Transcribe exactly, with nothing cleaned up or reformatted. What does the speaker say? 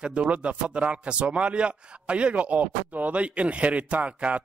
Dowladda Federaalka Soomaaliya, ayaga oo ku dooday in xiritaanka.